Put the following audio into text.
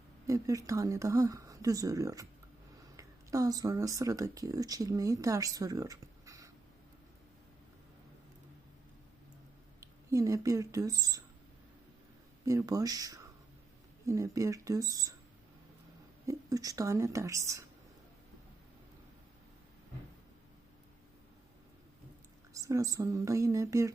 Ve bir tane daha düz örüyorum. Daha sonra sıradaki 3 ilmeği ters örüyorum. Yine bir düz, bir boş, yine bir düz ve 3 tane ters. Sıra sonunda yine bir